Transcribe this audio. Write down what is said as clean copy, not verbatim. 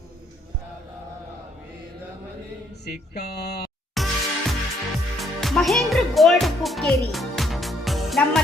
Mahendra gold Hukkeri. ನಮ್ಮ.